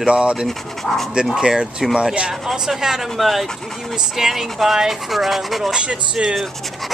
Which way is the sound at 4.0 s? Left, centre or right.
Centre.